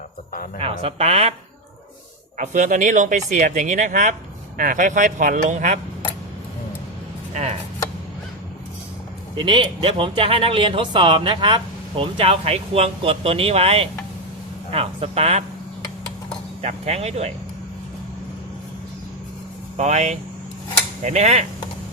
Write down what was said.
สตาร์ทนะ อ้าว ครับ สตาร์ท เอาเฟืองตัวนี้ลงไปเสียบอย่างนี้นะครับ ค่อยๆผ่อนลงครับ ทีนี้เดี๋ยวผมจะให้นักเรียนทดสอบนะครับ ผมจะเอาไขควงกดตัวนี้ไว้ อ้าวสตาร์ท จับแข้งไว้ด้วย ปล่อย เห็นไหมฮะ